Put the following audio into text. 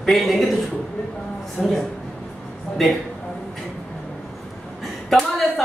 पेल देंगे तुझको, समझा? देख, कमाल है।